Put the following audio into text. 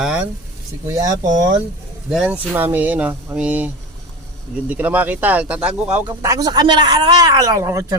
Si Kuya Apple, then si Mami, no? Mami, hindi ka na makita. Tatago ka, huwag ka tago sa camera.